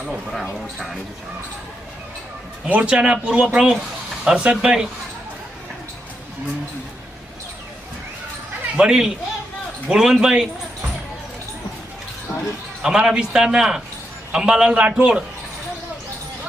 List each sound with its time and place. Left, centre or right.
0.0 s speech: centre
2.6 s speech: right
2.9 s a man's voice: centre
8.7 s a man's voice: centre
12.8 s a man's voice: centre